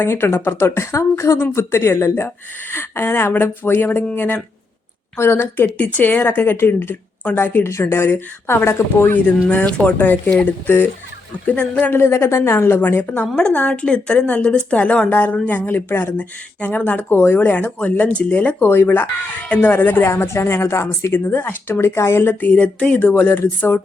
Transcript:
ഇറങ്ങിയിട്ടുണ്ട് അപ്പുറത്തോട്ട്. നമുക്കൊന്നും പുത്തരിയല്ലല്ലോ. അങ്ങനെ അവിടെ പോയി അവിടെ ഇങ്ങനെ ഓരോന്ന് കെട്ടി ചെയറൊക്കെ കെട്ടി ഉണ്ടാക്കിയിട്ടിട്ടുണ്ട് അവർ. അപ്പോൾ അവിടെയൊക്കെ പോയി ഇരുന്ന് ഫോട്ടോയൊക്കെ എടുത്ത് നമുക്ക് എന്ത് കണ്ടാലും ഇതൊക്കെ തന്നെയാണല്ലോ പണി. അപ്പം നമ്മുടെ നാട്ടിൽ ഇത്രയും നല്ലൊരു സ്ഥലം ഉണ്ടായിരുന്നെന്ന് ഞങ്ങൾ ഇപ്പോഴറിയുന്നത്. ഞങ്ങളുടെ നാട് കോയിവിളയാണ്. കൊല്ലം ജില്ലയിലെ കോയിവിള എന്ന് പറയുന്ന ഗ്രാമത്തിലാണ് ഞങ്ങൾ താമസിക്കുന്നത്. അഷ്ടമുടി കായലിന്റെ തീരത്ത് ഇതുപോലെ ഒരു റിസോർട്ട്.